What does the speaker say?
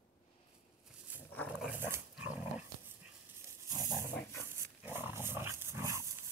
(no speech)